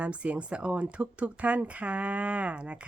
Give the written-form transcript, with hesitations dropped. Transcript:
เสียงสะออนทุกท่านค่ะนะคะ